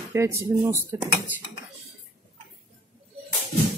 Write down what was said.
5,95.